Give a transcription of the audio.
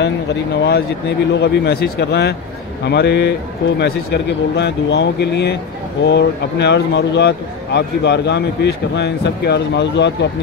गरीब नवाज़ जितने भी लोग अभी मैसेज कर रहे हैं, हमारे को मैसेज करके बोल रहे हैं दुआओं के लिए और अपने अर्ज़ मारूज़ात आपकी बारगाह में पेश कर रहे हैं, इन सब के अर्ज़ मारूज़ात को अपनी।